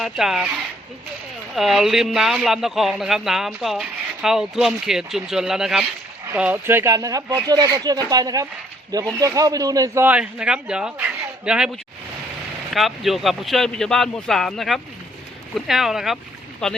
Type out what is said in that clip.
จาก ริมน้ำลำตะคองนะครับ น้ำก็เข้าท่วมเขตชุมชนแล้วนะครับ ก็ช่วยกันนะครับพอช่วยได้ก็ช่วยกันไปนะครับ เดี๋ยวผมจะเข้าไปดูในซอยนะครับ เดี๋ยวให้ผู้ ครับอยู่กับผู้ช่วยผู้ใหญ่บ้านหมู่3นะครับ คุณแอลนะครับ ตอนนี้